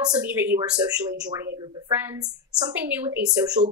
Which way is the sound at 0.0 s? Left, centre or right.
Centre.